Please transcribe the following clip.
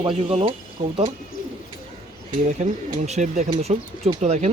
বাজু কালো কবুতর, এই দেখেন, এবং শেপ দেখেন দর্শক, চোখটা দেখেন।